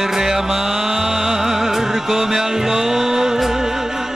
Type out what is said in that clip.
Amar come allora.